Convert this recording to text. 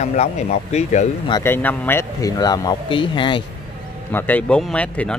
5 lóng thì 1,5 kg, mà cây 5 m thì là 1,2 kg, mà cây 4 m thì nó.